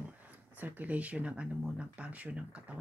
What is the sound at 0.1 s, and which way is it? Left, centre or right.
Speech, right.